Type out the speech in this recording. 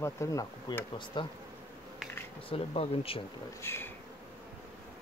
Va termina cu puietul ăsta. O să le bag în centru aici.